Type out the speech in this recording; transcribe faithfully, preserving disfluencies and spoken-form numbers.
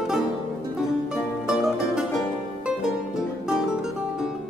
(no speech)